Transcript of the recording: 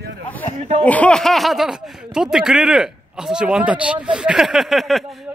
うわー、ただ取ってくれる。あ、そしてワンタッチ。